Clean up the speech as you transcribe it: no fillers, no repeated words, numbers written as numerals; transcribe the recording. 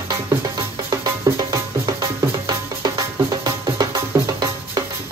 (no speech)